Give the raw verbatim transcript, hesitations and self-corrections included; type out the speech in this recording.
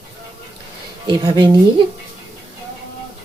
এইভাবে নিয়ে।